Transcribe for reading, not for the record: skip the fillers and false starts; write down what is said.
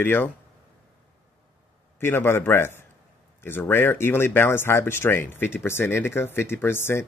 Video. Peanut Butter Breath is a rare, evenly balanced hybrid strain, 50% indica, 50%